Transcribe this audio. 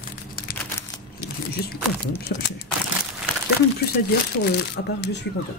Je suis contente. J'ai rien de plus à dire sur le... À part, je suis contente.